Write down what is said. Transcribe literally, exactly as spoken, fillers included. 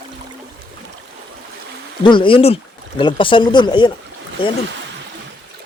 Dul, ayun dul. Nalagpasan mo dul. Ayan. Ayan dul.